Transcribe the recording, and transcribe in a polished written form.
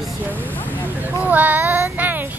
行，不闻难。